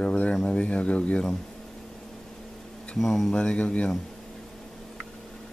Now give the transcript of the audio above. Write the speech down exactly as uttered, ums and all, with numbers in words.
Over there, maybe he'll go get 'em. Come on, buddy, go get 'em.